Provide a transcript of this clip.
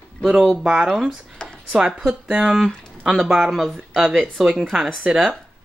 Little bottoms. So I put them on the bottom of it so it can kind of sit up.